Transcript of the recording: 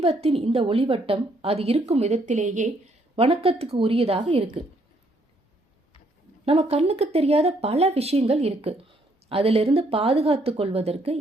தீபத்தின் இந்த ஒளிவட்டம் அது இருக்கும் விதத்திலேயே வணக்கத்துக்கு உரியதாக இருக்கு. நம்ம கண்ணுக்கு தெரியாத பல விஷயங்கள் இருக்கு. அதிலிருந்து பாதுகாத்து கொள்வதற்கு.